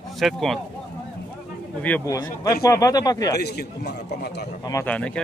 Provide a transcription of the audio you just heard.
7 conto. Não via boa, né? Vai pro abate ou pra criar? 3 quilos pra matar já. Pra matar, né? Que